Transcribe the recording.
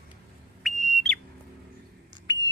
(no speech)